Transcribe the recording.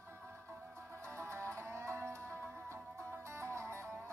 (no speech)